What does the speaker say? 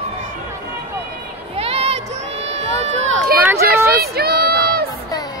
Yeah, Jules! Come on, Jules! Jules!